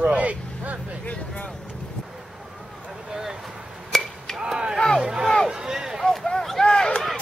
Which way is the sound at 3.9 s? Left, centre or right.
Centre.